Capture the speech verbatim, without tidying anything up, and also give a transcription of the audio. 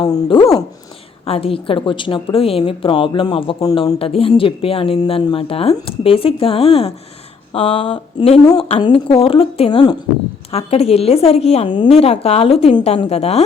ఉండు, అది ఇక్కడికి వచ్చినప్పుడు ఏమీ ప్రాబ్లం అవ్వకుండా ఉంటుంది అని చెప్పి అనిందనమాట. బేసిక్గా నేను అన్ని కూరలు తినను, అక్కడికి వెళ్ళేసరికి అన్ని రకాలు తింటాను కదా.